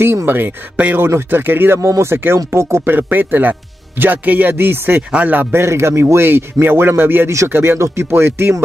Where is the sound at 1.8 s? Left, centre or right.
Right.